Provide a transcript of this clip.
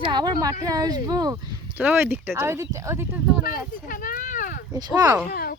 আবার মাঠে আসবো। চলো ওই দিকটা চলো। আর ওইদিকটা তো মনে আছে। এসব। হ্যাঁ।